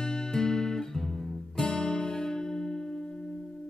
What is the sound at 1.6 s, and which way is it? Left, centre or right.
Music, left.